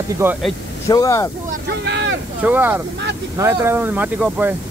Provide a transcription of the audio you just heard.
Sugar. Sugar. Sugar. No le traigo un neumático, pues.